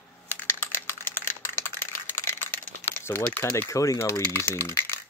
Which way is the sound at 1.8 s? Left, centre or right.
Left.